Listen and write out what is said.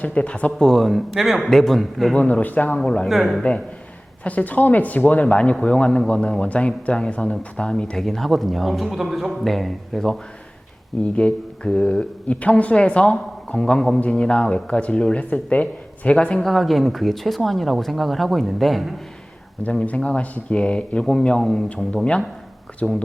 때 5분, 4명. 4분, 4분으로 시작한 걸로 알고 있는데 사실 처음에 직원을 많이 고용하는 거는 원장 입장에서는 부담이 되긴 하거든요. 엄청 부담되죠. 네. 그래서 이게 이 평수에서 건강검진이랑 외과 진료를 했을 때 제가 생각하기에는 그게 최소한이라고 생각을 하고 있는데 원장님 생각하시기에 7명 정도면 그 정도.